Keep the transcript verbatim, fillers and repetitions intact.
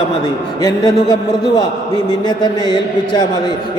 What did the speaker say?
മതി. എന്റെ നുകം മൃദുവാ, നീ നിന്നെ തന്നെ ഏൽപ്പിച്ചാൽ മതി.